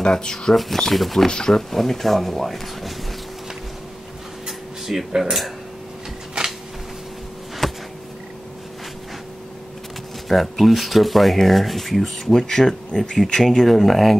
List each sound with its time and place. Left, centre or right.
0.0 s speech: centre
1.2 s speech: centre
1.7 s speech: centre
4.5 s dishes: centre
6.4 s a sound: centre
7.6 s a sound: centre
10.2 s speech: centre
12.3 s speech: centre